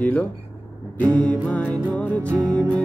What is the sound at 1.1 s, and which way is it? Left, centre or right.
Music, centre.